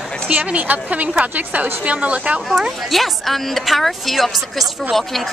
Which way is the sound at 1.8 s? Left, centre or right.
Right.